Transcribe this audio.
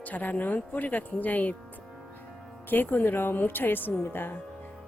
자라는 뿌리가 굉장히 개근으로 뭉쳐 있습니다.